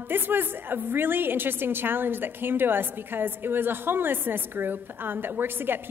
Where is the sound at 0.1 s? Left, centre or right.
Right.